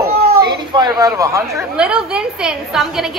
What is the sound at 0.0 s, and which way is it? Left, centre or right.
Cat, right.